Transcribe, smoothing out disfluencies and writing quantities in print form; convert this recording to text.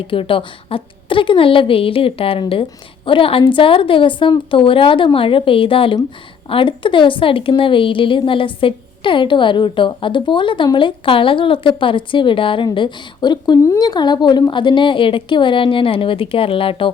കേട്ടോ. അത്രയ്ക്ക് നല്ല വെയിൽ കിട്ടാറുണ്ട്. ഒരു 5-6 ദിവസം തോരാതെ മഴ പെയ്താലും അടുത്ത ദിവസം അടിക്കുന്ന വെയിലിൽ നല്ല സെറ്റായിട്ട് വരും കേട്ടോ. അതുപോലെ നമ്മൾ കളകളൊക്കെ പറിച്ച് വിടാറുണ്ട്. ഒരു കുഞ്ഞു കള പോലും അതിന് ഇടയ്ക്ക് വരാൻ ഞാൻ അനുവദിക്കാറില്ല കേട്ടോ.